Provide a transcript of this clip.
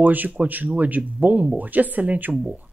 Hoje continua de bom humor, de excelente humor.